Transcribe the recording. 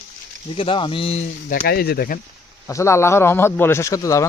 দিকে দাও, আমি দেখাই। এই যে দেখেন, আসলে আল্লাহর রহমত বলে শেষ করতে যাবে।